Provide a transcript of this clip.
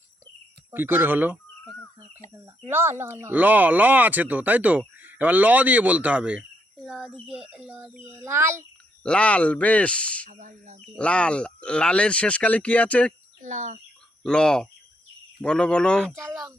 কি করে হলো? ল ল ল। ল, ল আছে তো, তাই তো? এবার ল দিয়ে বলতে হবে। ল দিয়ে লাল। লাল, বেশ। আবার ল দিয়ে। লাল, লালের শেষকালে কি আছে? ল। ল, বলো বলো। কাঁচা লঙ্কা।